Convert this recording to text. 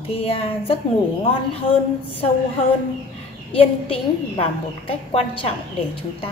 Cái giấc ngủ ngon hơn, sâu hơn, yên tĩnh và một cách quan trọng để chúng ta.